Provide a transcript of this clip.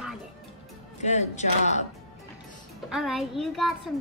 Got it. Good job. All right, you got some.